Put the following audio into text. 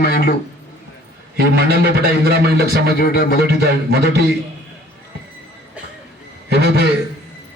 ఇండ్లు ఈ మండలం లోపల ఇందిరమ్మ ఇండ్లకు సంబంధించిన మొదటి ఏదైతే.